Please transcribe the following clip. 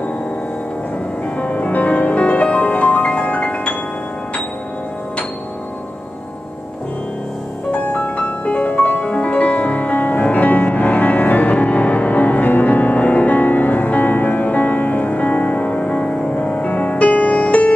(no speech)